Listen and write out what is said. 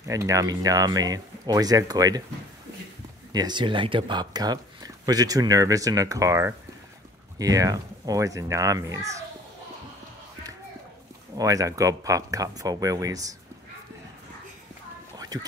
And nummy nummy. Oh, is that good? Yes, you like the pop cup? Was it too nervous in the car? Yeah. Oh, it's nummies. Oh, it's a good pop cup for Willies. Oh, you